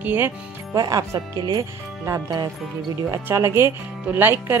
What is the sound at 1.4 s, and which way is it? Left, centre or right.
Speech, right.